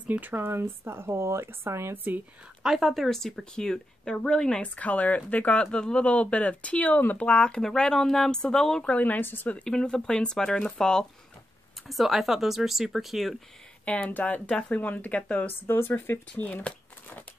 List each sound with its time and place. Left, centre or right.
0.1 s speech: right
0.4 s speech: right
2.6 s speech: centre
4.6 s speech: left
7.0 s speech: left
7.2 s speech: left
8.9 s speech: left
9.2 s speech: left
9.7 s speech: centre
11.9 s speech: centre
13.8 s speech: left
15.6 s speech: left